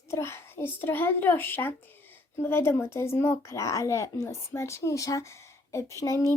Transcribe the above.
Jest trochę droższa, no bo wiadomo, to jest mokra, ale no smaczniejsza, przynajmniej.